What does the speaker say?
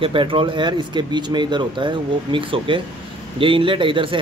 Petrol air इसके बीच में इधर होता है, वो मिक्स होके ये इनलेट है, इधर से।